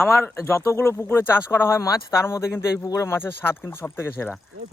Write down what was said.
আমার যতগুলো পুকুরে চাষ করা হয় মাছ, তার মধ্যে কিন্তু এই পুকুরে মাছের স্বাদ কিন্তু সব থেকে সেরা।